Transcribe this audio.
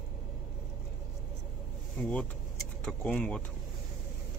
Вот в таком вот.